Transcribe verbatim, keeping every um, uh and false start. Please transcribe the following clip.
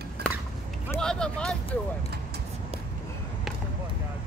What am I doing? Good point, guys.